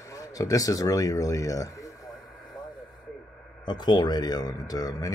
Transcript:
So this is really, really a cool radio, and many